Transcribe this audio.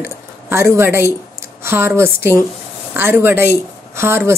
அறுவடை, ஹார்வெஸ்டிங். அறுவடை, ஹார்வெஸ்டிங்.